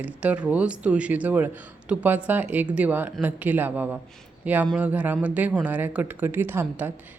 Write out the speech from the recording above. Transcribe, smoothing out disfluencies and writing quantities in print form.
तर रोज तुळशीजवळ तुपाचा एक दिवा नक्की लावावा. यामुळं घरामध्ये होणाऱ्या कटकटी थांबतात.